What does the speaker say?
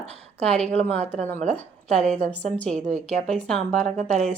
കാര്യങ്ങൾ മാത്രം നമ്മൾ തലേ ദിവസം ചെയ്ത് വയ്ക്കുക. അപ്പോൾ ഈ സാമ്പാറൊക്കെ തലേ